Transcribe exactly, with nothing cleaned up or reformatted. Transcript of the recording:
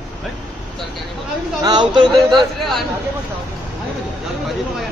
हाँ, उतर उतर उतर।